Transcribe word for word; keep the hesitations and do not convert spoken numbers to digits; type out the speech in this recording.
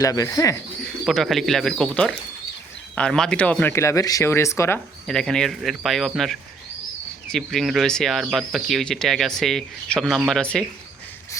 ক্লাবের, হ্যাঁ, পটুয়াখালী ক্লাবের কবুতর। আর মাদিটাও আপনার ক্লাবের, সেও রেস করা। এ দেখেন, এর এর পায়েও আপনার চিপরিং রয়েছে, আর বাদ বাকি ওই যে ট্যাগ আছে, সব নাম্বার আছে।